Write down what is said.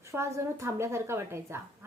श्वास जणू थांबल्यासारखा वाटायचा.